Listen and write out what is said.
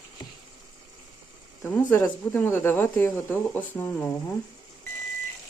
Тому зараз будемо додавати його до основного.